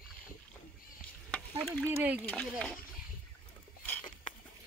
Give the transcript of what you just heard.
अरे गिरेगी गिरेगी।